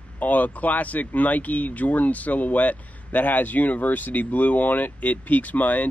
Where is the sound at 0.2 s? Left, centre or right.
Left.